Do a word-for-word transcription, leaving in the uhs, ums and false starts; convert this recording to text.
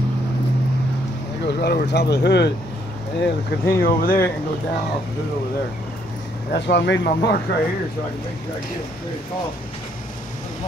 It goes right over top of the hood, and it'll continue over there and go down off the hood over there. And that's why I made my mark right here, so I can make sure I get it straight across.